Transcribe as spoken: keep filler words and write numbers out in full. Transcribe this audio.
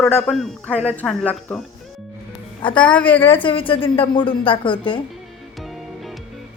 कोरडा पण खायला छान लागतो. आता हा वेगळ्या चवीचा दिंडा मोडून दाखवते.